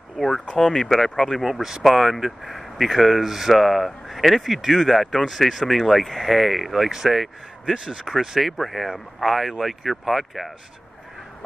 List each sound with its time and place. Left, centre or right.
0.2 s speech: centre
1.4 s speech: centre
7.7 s speech: right
8.0 s speech: centre